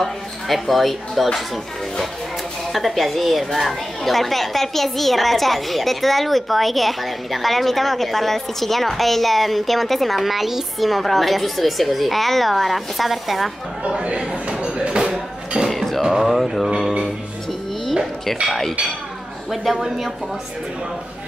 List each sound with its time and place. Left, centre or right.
0.0 s a woman's voice: centre
2.7 s a woman's voice: centre
13.8 s a sound: right
15.7 s a sound: centre
16.0 s speech: centre
19.5 s a woman's voice: centre